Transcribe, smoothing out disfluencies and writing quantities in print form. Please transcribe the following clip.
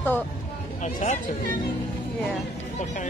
To. A tattoo? Yeah. What kind?